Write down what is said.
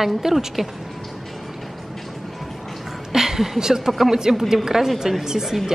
Заняты ручки. Сейчас, пока мы тебе будем красить, они все съедят.